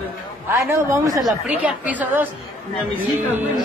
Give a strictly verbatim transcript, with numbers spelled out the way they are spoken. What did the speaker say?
Ah, no, vamos a la Friki al piso dos. Y...